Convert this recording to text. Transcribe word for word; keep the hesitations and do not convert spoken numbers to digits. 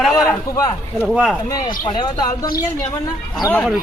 બરાબર. હરખુભા, એટલે હુવા. તમે પડ્યા હોય તો હાલ દો ને યાર મહેમાનના. હા, બાપા.